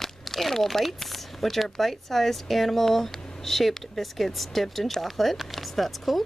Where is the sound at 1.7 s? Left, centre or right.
Centre.